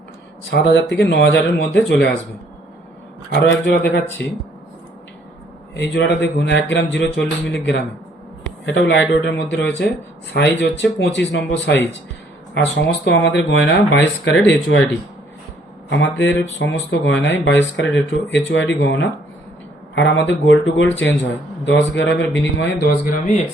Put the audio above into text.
7,000 থেকে 9,000-এর মধ্যে চলে আসবে। আরও এক জোড়া দেখাচ্ছি। এই জোড়াটা দেখুন, 1 গ্রাম 040 মিলিগ্রামে। এটাও লাইট ওয়েটের মধ্যে রয়েছে। সাইজ হচ্ছে 25 নম্বর সাইজ। আর সমস্ত আমাদের গয়না 22 ক্যারেট HUID। আমাদের সমস্ত গয়নাই 22 ক্যারেট HUID গয়না। আর আমাদের gold two gold change হয়, 10 গ্রামের বিনিময়ে 10 গ্রামই।